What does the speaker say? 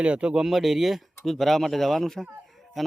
તો ગામમાં ડેરીએ દૂધ ભરાવા માટે જવાનું છે. અને.